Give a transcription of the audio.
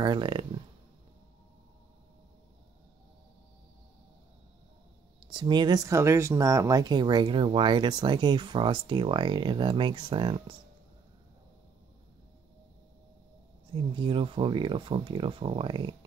Lid. To me, this color is not like a regular white. It's like a frosty white, if that makes sense. It's a beautiful, beautiful, beautiful white.